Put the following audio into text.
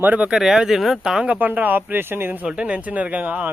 மறுபக்கம் ரேவதி தாங்க பண்ற ஆபரேஷன் இதுன்னு சொல்லிட்டு நினைச்சுன்னு இருக்காங்க.